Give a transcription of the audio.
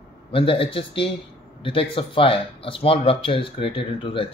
When the HST detects a fire, a small rupture is created into the